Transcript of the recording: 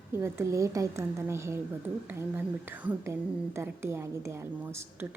ಇವತ್ತು ಲೇಟ್ ಆಯಿತು ಅಂತಲೇ ಹೇಳ್ಬೋದು. ಟೈಮ್ ಬಂದುಬಿಟ್ಟು 10:30 ಆಗಿದೆ ಆಲ್ಮೋಸ್ಟ್.